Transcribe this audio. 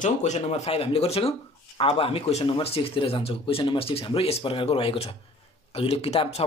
Question number 5 हामीले गरिसक्यौँ। अब हामी क्वेसन नम्बर 6 तिर जान्छौँ। क्वेसन नम्बर 6 हाम्रो यस प्रकारको रहेको छ। हजुरले किताब छ।